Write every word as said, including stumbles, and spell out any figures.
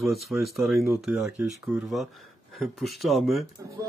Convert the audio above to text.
Swojej starej nuty jakiejś, kurwa. Puszczamy.